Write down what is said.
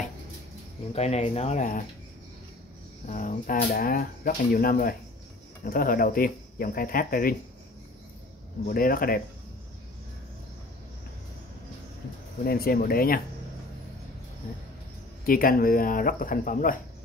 Những cây này nó là chúng ta đã rất là nhiều năm rồi. Thế hệ đầu tiên dòng khai thác cây rin, bộ đế rất là đẹp. Anh em xem bộ đế nha, chi cành rất là thành phẩm rồi.